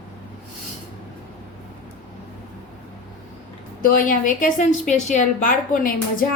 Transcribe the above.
તો અહીંયા vacation special બાળકોને મજા.